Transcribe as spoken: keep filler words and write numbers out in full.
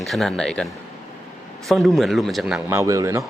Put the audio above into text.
ขนาดไหนกัน ฟังดูเหมือนหลุดมาจากหนังมาเวลเลยเนาะ